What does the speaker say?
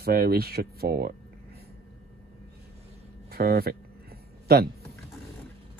Very straightforward. Perfect. Done.